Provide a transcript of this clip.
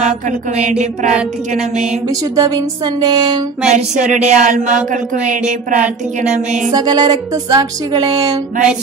ആത്മാക്കൾക്ക് വേണ്ടി പ്രാർത്ഥിക്കണമേ. വിശുദ്ധ വിൻസെന്റ്, മരിച്ചവരുടെ ആത്മാക്കൾക്ക് വേണ്ടി പ്രാർത്ഥിക്കണമേ. സകല രക്തസാക്ഷികളെ,